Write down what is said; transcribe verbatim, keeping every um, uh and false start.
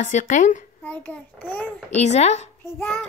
غاسق إذا. إذا.